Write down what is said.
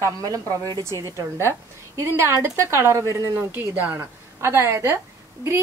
കമ്മലും പ്രൊവൈഡ് ചെയ്തിട്ടുണ്ട്. ഇതിന്റെ അടുത്ത കളർ വരുന്നത് നോക്കി ഇതാണ്. അതായത് ഗ്രീൻ.